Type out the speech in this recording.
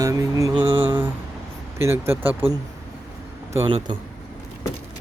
Daming mga pinagtatapon. Ito ano to?